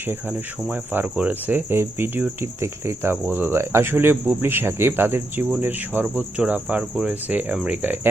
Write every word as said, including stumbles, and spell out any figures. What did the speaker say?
সেখানে সময় পার করেছে, এই ভিডিওটি দেখলেই তা বোঝা যায়। আসলে বুবলি সাকিব তাদের জীবনের সর্বোচ্চটা পার করেছে আমেরিকায়।